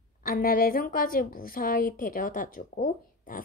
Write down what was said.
안나를 성까지 무사히 데려다주고.